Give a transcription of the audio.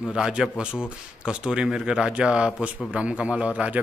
राज्य पशु कस्तूरी मृग, राज्य पुष्प ब्रह्म कमल और राज्य।